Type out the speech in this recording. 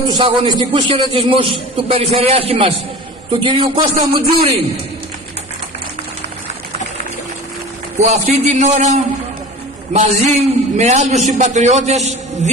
Τους αγωνιστικούς χαιρετισμούς του Περιφερειάρχη μας, του κυρίου Κώστα Μουτζούρη, που αυτή την ώρα μαζί με άλλους συμπατριώτες.